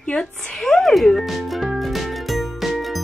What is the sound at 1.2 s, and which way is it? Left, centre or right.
Music, centre.